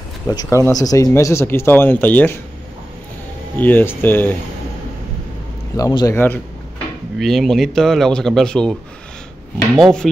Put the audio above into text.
La chocaron hace 6 meses, aquí estaba en el taller. Y la vamos a dejar bien bonita, le vamos a cambiar su mofle.